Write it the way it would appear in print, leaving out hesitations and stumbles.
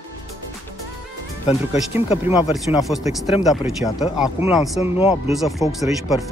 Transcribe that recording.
Pentru că știm că prima versiune a fost extrem de apreciată, acum lansăm noua bluză Fox Rage.